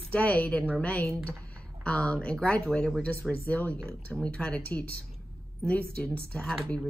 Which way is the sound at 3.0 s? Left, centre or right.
Left.